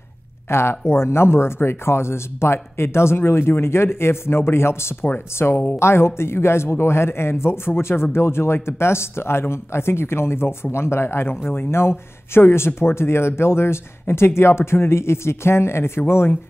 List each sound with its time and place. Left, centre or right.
0.5 s speech: left
5.4 s speech: left
5.8 s speech: left